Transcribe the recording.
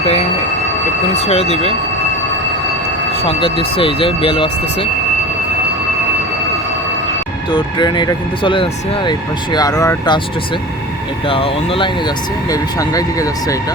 এক্ষুনি ছেড়ে দিবে, সংকেত দিচ্ছে, এই যে বেল বাজতেছে। তো ট্রেন এটা কিন্তু চলে যাচ্ছে। আর এই পাশে আরও একটা আসতেছে, এটা অন্য লাইনে যাচ্ছে, মেবি সাংহাই দিকে যাচ্ছে এটা।